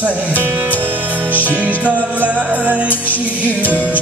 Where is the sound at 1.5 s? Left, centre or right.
Right.